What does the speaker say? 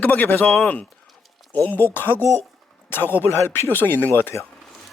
깔끔하게 배선 원복하고 작업을 할 필요성이 있는 것 같아요.